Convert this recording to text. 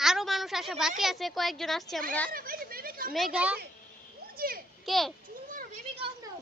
আরো মানুষ আসা বাকি আছে, কয়েকজন আসছে। আমরা মেঘা কে?